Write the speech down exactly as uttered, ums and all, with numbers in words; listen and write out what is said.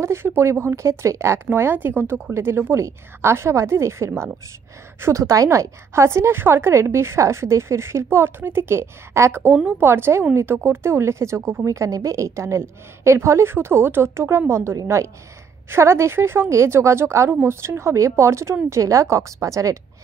বাংলাদেশের পরিবহন ক্ষেত্রে এক নয়া দিগন্ত খুলে দিল বলেই আশাবাদী দেশের মানুষ। শুধু তাই নয়, হাসিনা সরকারের বিশ্বাস দেশের শিল্প অর্থনীতিকে এক অন্য পর্যায়ে উন্নীত করতে উল্লেখযোগ্য ভূমিকা নেবে এই টানেল। এর ফলে শুধু চট্টগ্রাম বন্দরই নয়, সারা দেশের সঙ্গে যোগাযোগ আরও মসৃণ হবে পর্যটন জেলা কক্সবাজারের।